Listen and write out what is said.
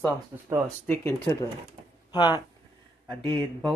Sauce to start sticking to the pot. I did both.